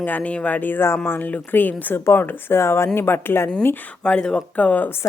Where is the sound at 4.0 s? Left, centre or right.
Centre.